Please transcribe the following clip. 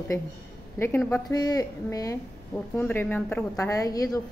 होते हैं। लेकिन बथुए में और कुंदरे में अंतर होता है। ये जो